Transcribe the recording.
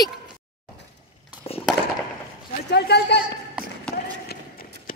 चल चल चल चल।